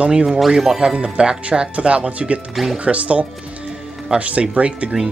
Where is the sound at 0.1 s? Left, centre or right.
Right.